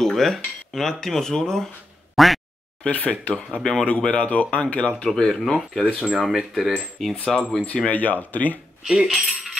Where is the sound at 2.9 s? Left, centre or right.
Left; by 5.9 s centre.